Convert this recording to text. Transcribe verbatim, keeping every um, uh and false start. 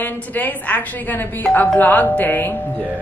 And today's actually gonna be a vlog day. Yeah.